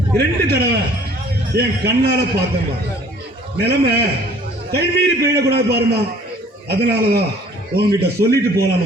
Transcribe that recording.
ரெண்டு தடவை என் கண்ணால பார்த்தேம்மா. நிலைமை கைமீறி போயிடக்கூடாது பாருமா. அதனாலதான் உங்ககிட்ட சொல்லிட்டு போலான்னு.